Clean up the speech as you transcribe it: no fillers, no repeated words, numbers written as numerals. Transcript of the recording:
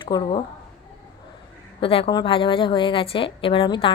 করব। তো দেখো আমার ভাজা ভাজা হয়ে গেছে। এবার আমি।